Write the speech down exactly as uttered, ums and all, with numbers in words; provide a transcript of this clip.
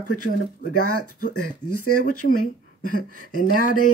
Put you in the, God, put, you said what you mean. And now they